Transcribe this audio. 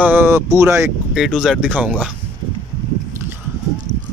पूरा एक A to Z दिखाऊंगा।